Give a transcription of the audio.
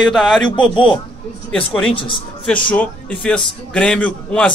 Da área, o Bobô, ex-Corinthians, fechou e fez Grêmio 1 a